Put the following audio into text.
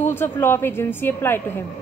Rules of law of agency apply to him.